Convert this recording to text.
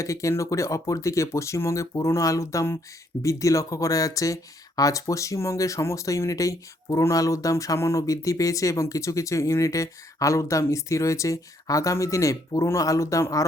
কেন্দ্র করে অপরদিকে পশ্চিমবঙ্গে পুরনো আলুর দাম বৃদ্ধি লক্ষ্য করা যাচ্ছে। আজ পশ্চিমবঙ্গের সমস্ত ইউনিটেই পুরনো আলুর দাম সামান্য বৃদ্ধি পেয়েছে এবং কিছু কিছু ইউনিটে আলুর দাম স্থির রয়েছে। আগামী দিনে পুরনো আলুর দাম আরও।